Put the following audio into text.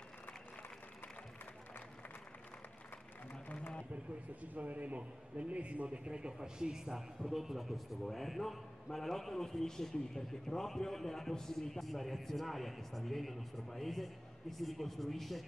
Per questo ci troveremo l'ennesimo decreto fascista prodotto da questo governo, ma la lotta non finisce qui, perché proprio nella possibilità reazionaria che sta vivendo il nostro paese che si ricostruisce.